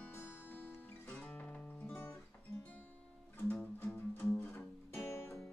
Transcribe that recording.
(no speech)